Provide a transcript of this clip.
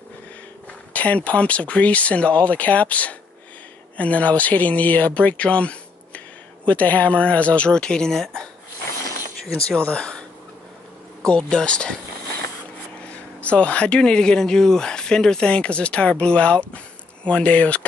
10 pumps of grease into all the caps, and then I was hitting the brake drum with the hammer as I was rotating it. As you can see all the gold dust. So I do need to get a new fender thing because this tire blew out. One day it was